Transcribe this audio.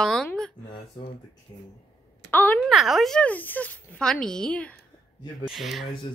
No, it's the one with the king. Oh no, it's just funny. Yeah, but Sunrise is.